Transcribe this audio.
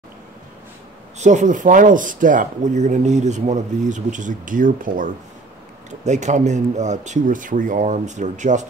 So for the final step, what you're going to need is one of these, which is a gear puller. They come in 2 or 3 arms. They're adjustable.